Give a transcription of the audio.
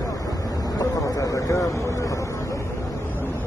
طفرت هذا كامل.